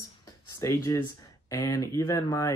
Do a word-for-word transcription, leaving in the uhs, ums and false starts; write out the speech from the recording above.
Stages, and even my